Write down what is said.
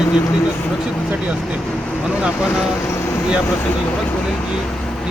जनतेच्या सुरक्षिततेसाठी असते. म्हणून आपण मी या प्रसंगी एवढंच बोलेल की.